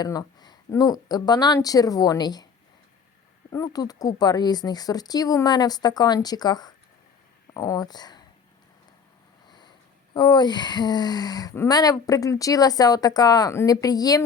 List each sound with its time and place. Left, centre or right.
0.0 s speech: centre
3.5 s speech: centre
9.5 s a sound: centre
10.2 s speech: centre